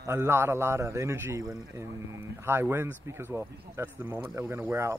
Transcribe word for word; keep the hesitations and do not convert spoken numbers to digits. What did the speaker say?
A lot, a lot of energy when in high winds because, well, that's the moment that we're gonna wear out.